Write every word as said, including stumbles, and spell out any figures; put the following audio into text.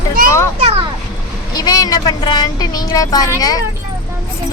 இருக்கோம். இவன் என்ன பண்றான்ட்டு நீங்களே பாருங்க.